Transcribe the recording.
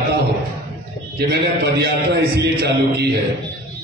हो कि मैंने पदयात्रा इसीलिए चालू की है।